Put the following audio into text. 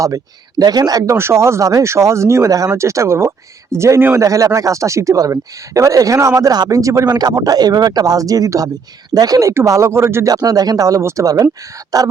হবে। দেখেন একদম সহজভাবে সহজ নিয়মে দেখানোর চেষ্টা করব, যে নিয়মে দেখালে আপনার কাজটা শিখতে পারবেন। এবার এখানেও আমাদের হাফ ইঞ্চি পরিমাণ কাপড়টা এইভাবে একটা ভাঁজ দিয়ে দিতে হবে। দেখেন একটু ভালো করে যদি আপনারা দেখেন তাহলে বুঝতে পারবেন। তারপর।